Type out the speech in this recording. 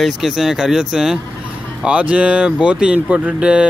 इस कैसे हैं, खैरियत से हैं। आज बहुत ही इम्पोर्टेंट।